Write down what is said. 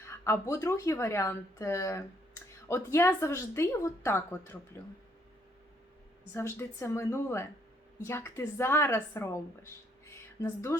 Або другий варіант. От я завжди от так от роблю. Завжди це минуле. Як ти зараз робиш? У нас дуже